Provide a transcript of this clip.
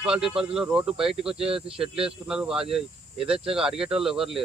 Municipality పరిధిలో road బయటకు వచ్చేసి షెడ్లు వేసుకున్నారు. అది యథేచ్ఛగా అడిగేటోళ్ళు ఎవరు లేరు.